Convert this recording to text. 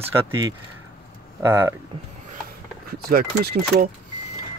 It's got cruise control.